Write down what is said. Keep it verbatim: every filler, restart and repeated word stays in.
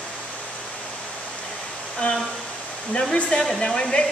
Um, number seven, now I bet